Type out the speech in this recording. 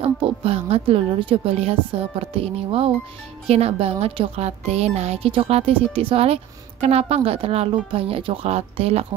Empuk banget lho, Lur, coba lihat seperti ini. Wow, enak banget coklatnya. Nah, ini coklatnya sithik, soalnya kenapa nggak terlalu banyak coklatnya? Lah.